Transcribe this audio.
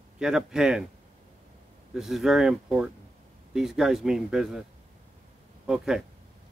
Get a pen. This is very important. These guys mean business. Okay.